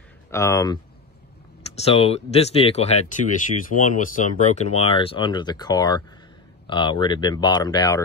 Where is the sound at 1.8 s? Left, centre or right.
Centre.